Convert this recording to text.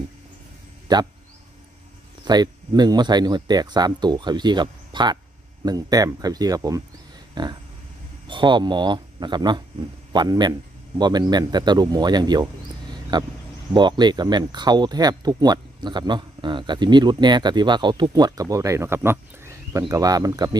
จับใส่หนึ่งมาใส่หนึ่งแตกสามตัวครับพี่ครับพลาดหนึ่งแต้มครับพี่ครับผม พ่อหมอนะครับเนาะฝันแม่นบ่แม่นแม่นแต่ตะลุหมออย่างเดียวครับ บอกเลขกับแม่นเข้าแทบทุกงวดนะครับเนาะกะที่มีหลุดแน่กะที่ว่าเขาทุกงวดกับบ่ได้เนาะครับเนาะเพิ่นก็ว่ามันกับมี